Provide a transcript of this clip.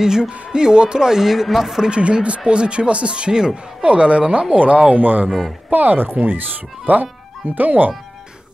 E outro aí na frente de um dispositivo assistindo. Ô, galera, na moral, mano, para com isso, tá? Então, ó.